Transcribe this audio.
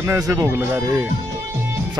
ऐसे भोग लगा रहे।